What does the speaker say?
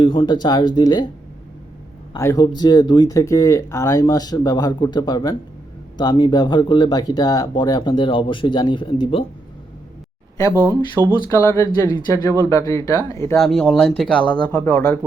2 ঘন্টা চার্জ দিলে I hope যে 2 থেকে 2.5 মাস ব্যবহার করতে পারবেন। তো আমি ব্যবহার করলে বাকিটা পরে আপনাদের অবশ্যই জানিয়ে দিব। এবং সবুজ কালারের যে রিচার্জেবল ব্যাটারিটা, এটা আমি অনলাইন থেকে আলাদাভাবে অর্ডার।